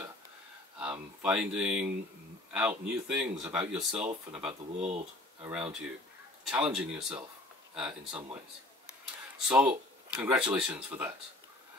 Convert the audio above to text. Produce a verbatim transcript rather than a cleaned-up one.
Um, finding out new things about yourself and about the world around you, challenging yourself uh, in some ways. So, congratulations for that.